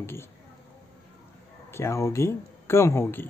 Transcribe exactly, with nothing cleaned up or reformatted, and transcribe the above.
क्या होगी? कम होगी।